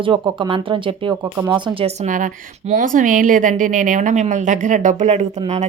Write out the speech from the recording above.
ఒక్కొక్క మంత్రం చెప్పి ఒక్కొక్క మోసం చేస్తున్నారా? మోసం ఏం లేదండి, నేనేమన్నా మిమ్మల్ని దగ్గర డబ్బులు అడుగుతున్నానా?